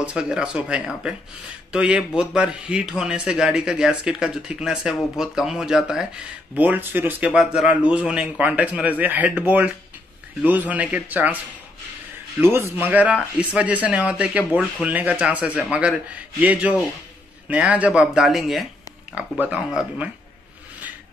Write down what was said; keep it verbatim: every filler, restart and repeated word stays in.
वगैरह सब है यहाँ पे। तो ये बहुत बार हीट होने से गाड़ी का गैस्केट का जो थिकनेस है वो बहुत कम हो जाता है। बोल्ट्स फिर उसके बाद ज़रा लूज होने के कॉन्टेक्ट में रहते हैं, head bolt loose होने के चांस लूज मगर इस वजह से नहीं होते कि बोल्ट खुलने का चांसेस है। मगर ये जो नया जब आप डालेंगे, आपको बताऊंगा अभी मैं।